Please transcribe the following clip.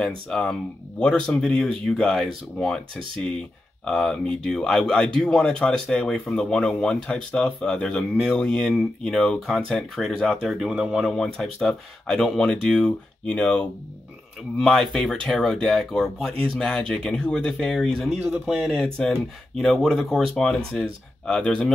What are some videos you guys want to see me do? I do want to try to stay away from the 101 type stuff. There's a million, you know, content creators out there doing the 101 type stuff. I don't want to do, you know, my favorite tarot deck or what is magic and who are the fairies and these are the planets and, you know, what are the correspondences. There's a